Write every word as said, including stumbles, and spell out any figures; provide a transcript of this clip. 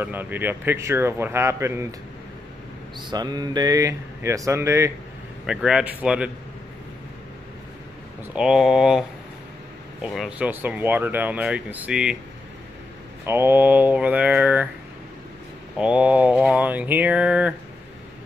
Not video, a picture of what happened Sunday. Yeah, Sunday. My garage flooded. It was all over. There's still some water down there. You can see all over there, all along here.